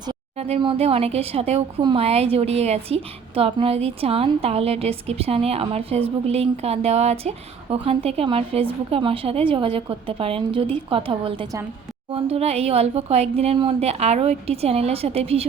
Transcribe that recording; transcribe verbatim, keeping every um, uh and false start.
আপনাদের মধ্যে অনেকের সাথেও খুব মায়ায় জড়িয়ে গেছি। তো আপনারা যদি চান তাহলে ডেসক্রিপশানে আমার ফেসবুক লিঙ্ক দেওয়া আছে, ওখান থেকে আমার ফেসবুকে আমার সাথে যোগাযোগ করতে পারেন যদি কথা বলতে চান। বন্ধুরা, এই অল্প কয়েকদিনের মধ্যে আরও একটি চ্যানেলের সাথে ভীষণ।